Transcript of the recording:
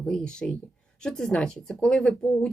І шиї. Що це значить? Це коли ви по